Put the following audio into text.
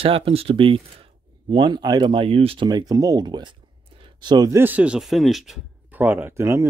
Happens to be one item I use to make the mold with. So this is a finished product, and I'm going